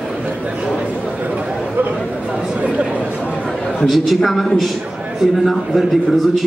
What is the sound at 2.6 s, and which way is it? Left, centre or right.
Chatter, right.